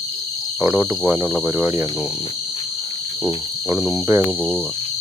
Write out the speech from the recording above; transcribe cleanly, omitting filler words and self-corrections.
അവിടോട്ട് പോകാനുള്ള പരിപാടിയാണെന്ന് തോന്നുന്നു. അവിടെ മുമ്പേ അങ്ങ് പോവുക.